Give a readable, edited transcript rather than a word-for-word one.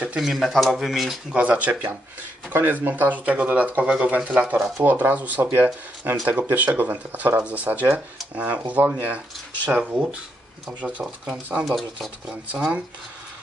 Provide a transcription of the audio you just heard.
Tymi metalowymi go zaczepiam. Koniec montażu tego dodatkowego wentylatora. Tu od razu sobie tego pierwszego wentylatora w zasadzie uwolnię przewód. Dobrze to odkręcam, dobrze to odkręcam.